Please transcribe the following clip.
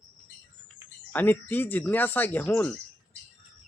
आणि ती जिज्ञासा घेऊन.